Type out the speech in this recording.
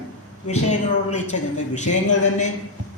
വിഷയങ്ങളോടുള്ള ഇച്ഛ. ഞങ്ങൾ വിഷയങ്ങൾ തന്നെ.